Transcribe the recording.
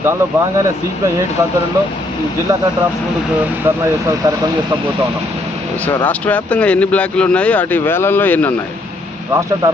దానిలో భాగంగానే సిపిఐ 8 ఆధ్వర్యంలో ఈ జిల్లా కలెక్టర్ ఆఫీస్ ముందు ధర్నా చేస్తా కార్యక్రమం చేస్తూ పోతా ఉన్నాం. సో రాష్ట్ర వ్యాప్తంగా ఎన్ని బ్లాకులు ఉన్నాయి? అటు వేలంలో ఎన్ని ఉన్నాయి? రాష్ట్ర